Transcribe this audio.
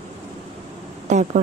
তারপর।